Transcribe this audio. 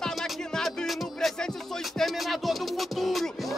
Tá maquinado e no presente sou exterminador do futuro.